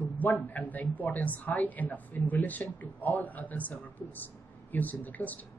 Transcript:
1 and the importance high enough in relation to all other server pools used in the cluster.